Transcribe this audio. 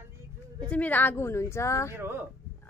यो चाहिँ मेरो आगो हुनुहुन्छ।